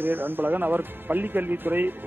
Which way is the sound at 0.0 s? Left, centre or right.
Right.